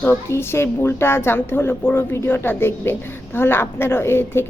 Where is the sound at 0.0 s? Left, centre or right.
Left.